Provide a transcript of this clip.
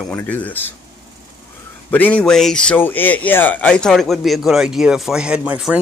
Want to do this. But anyway, so, yeah, I thought it would be a good idea if I had my friends.